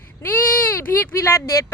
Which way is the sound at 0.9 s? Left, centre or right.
Left.